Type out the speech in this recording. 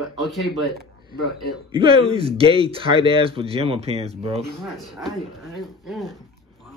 Okay, but bro, you got these gay tight ass pajama pants, bro. These not tight.